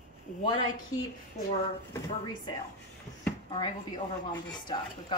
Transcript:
What I keep for resale, or I will be overwhelmed with stuff. We've got